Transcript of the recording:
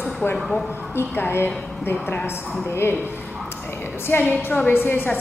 Su cuerpo y caer detrás de él. Se han hecho a veces.